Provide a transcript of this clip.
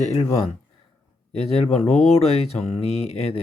1번. 예제 1번 롤의 정리에.